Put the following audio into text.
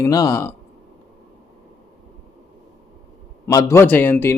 Madhva Jayanthi.